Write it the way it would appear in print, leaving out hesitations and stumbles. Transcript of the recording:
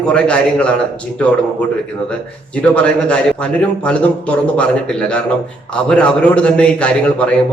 കുറെ കാര്യങ്ങളാണ് ജിന്റോ അവിടെ മുമ്പോട്ട് വെക്കുന്നത്. ജിന്റോ പറയുന്ന കാര്യം പലരും പലതും തുറന്നു പറഞ്ഞിട്ടില്ല. കാരണം അവരോട് തന്നെ ഈ കാര്യങ്ങൾ പറയുമ്പോൾ.